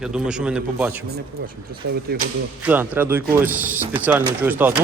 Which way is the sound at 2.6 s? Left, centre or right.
Centre.